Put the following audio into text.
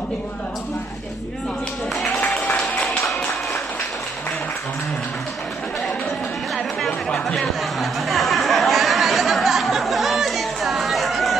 ร้องไห้เหรอ ความเพียรเข้ามา